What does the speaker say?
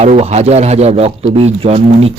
আরও হাজার হাজার রক্তবীজ জন্ম নিচ্ছে।